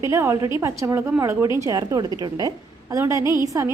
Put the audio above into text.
ഇതിൽ ഓൾറെഡി പച്ചമുളകും മുളക് പൊടിയും ചേർത്ത് കൊടുത്തിട്ടുണ്ട്. അതുകൊണ്ട് തന്നെ ഈ സമയം